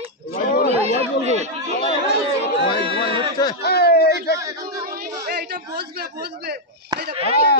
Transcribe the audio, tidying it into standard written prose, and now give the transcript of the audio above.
এটা বসবে বসবে।